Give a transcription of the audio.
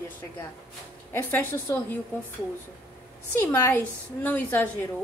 Chegar. Hefesto sorriu confuso. Sim, mas não exagerou.